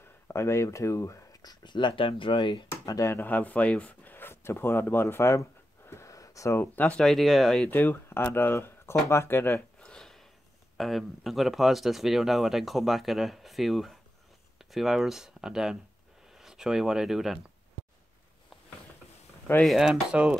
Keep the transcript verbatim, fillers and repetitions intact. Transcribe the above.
I'm able to let them dry and then have five to put on the model farm. So that's the idea I do, and I'll come back in a um, I'm gonna pause this video now and then come back in a few few hours and then show you what I do then. Right, um, so.